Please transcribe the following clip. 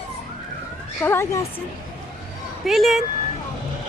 Kolay gelsin. Pelin.